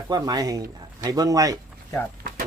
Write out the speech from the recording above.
ความหมายให้เบิ่งไว้ ครับ